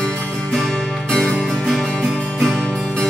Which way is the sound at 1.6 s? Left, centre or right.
Centre.